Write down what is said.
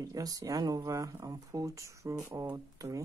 Just yarn over and pull through all three.